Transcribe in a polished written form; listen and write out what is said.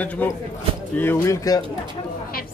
Najmo iyo wiilka.